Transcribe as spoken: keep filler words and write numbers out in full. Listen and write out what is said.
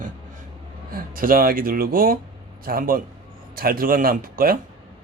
저장하기 누르고, 자, 한번 잘 들어갔나 한번 볼까요?